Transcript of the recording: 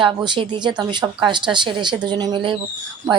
বসিয়ে দিয়েছে, তো আমি সব কাজটা সেরে এসে দুজনে মিলে।